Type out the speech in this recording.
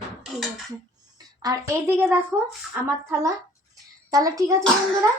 ঠিক আছে। আর এইদিকে দেখো আমার থালা। তাহলে ঠিক আছে বন্ধুরা।